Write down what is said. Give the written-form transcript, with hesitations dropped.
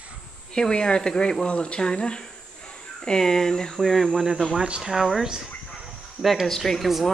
Here we are at the Great Wall of China, and we're in one of the watchtowers. Becca's drinking water.